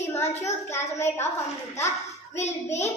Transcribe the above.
Himanshu, classmate of Amrita, will be.